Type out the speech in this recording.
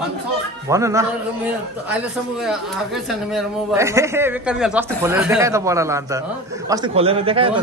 भन्नु न। अहिलेसम्म आएकै छैन मेरो मोबाइलमा। ए बेकारी अस्ति खोलेर देखाएँ त बडालाई, अन्त अस्ति खोलेर देखाएँ त।